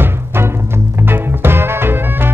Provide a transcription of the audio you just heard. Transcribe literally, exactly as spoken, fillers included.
(no speech)